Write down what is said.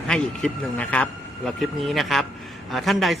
ให้อีกคลิปหนึ่งนะครับแล้วคลิปนี้นะครับท่านใด